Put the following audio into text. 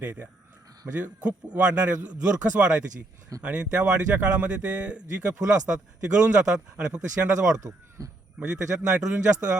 आहे त्या, म्हणजे खूप वाढणारे जोरखस वाढ आहे त्याची. आणि त्या वाढीच्या काळामध्ये ते जी काही फुलं असतात ते गळून जातात आणि फक्त शेंडाच वाढतो. म्हणजे त्याच्यात नायट्रोजन जास्त.